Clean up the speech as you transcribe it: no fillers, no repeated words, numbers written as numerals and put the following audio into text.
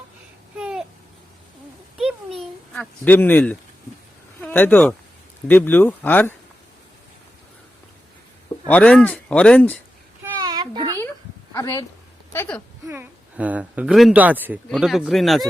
Deep নীল, তাই তো? Deep blue আর orange, orange. Green আর red, তাই তো? হ্যাঁ, গ্রিন তো আছে, ওটা তো গ্রিন আছে।